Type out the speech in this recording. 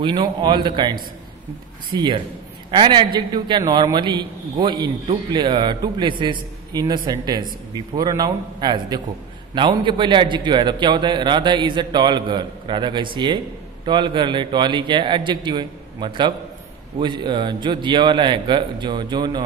We know all the kinds. See here, an adjective can normally go in two places in a sentence before a noun as. देखो, noun के पहले adjective आया तब क्या होता है? Radha is a tall girl. Radha कैसी है? टॉल गर्ल है। टॉल ही क्या है? एडजेक्टिव है। मतलब वो जो दिया वाला है, जो।